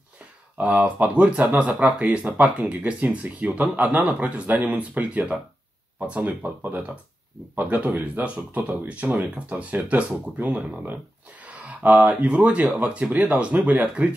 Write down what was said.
В Подгорице одна заправка есть на паркинге гостиницы «Хилтон», одна напротив здания муниципалитета. Пацаны подготовились, да, что кто-то из чиновников там себе Теслу купил, наверное, да. И вроде в октябре должны были открыть